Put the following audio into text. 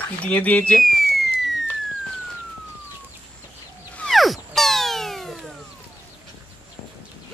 দিয়ে দিয়েছে।